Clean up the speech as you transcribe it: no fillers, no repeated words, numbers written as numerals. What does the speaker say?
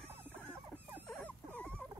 (no speech)